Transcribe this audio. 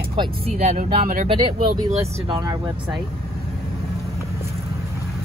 Can't quite see that odometer, but it will be listed on our website.